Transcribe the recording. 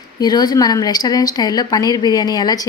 ఈరోజు మనం రెస్టారెంట్ స్టైల్లో పనీర్ బిర్యానీ ఎలా